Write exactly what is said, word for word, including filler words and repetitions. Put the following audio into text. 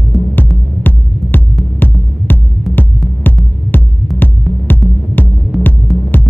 (no speech)